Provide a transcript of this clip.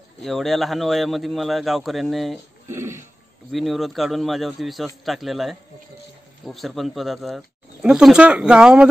एवढ्या लहान वयामध्ये मला गावकऱ्यांनी बिनविरोध काढून माझ्यावरती विश्वास टाकलेला आहे उपसरपंच पदाचा. तुमच्या गावामध्ये.